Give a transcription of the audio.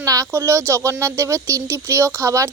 না করলেও জগন্নাথ দেবের তিনটি প্রিয় খাবার।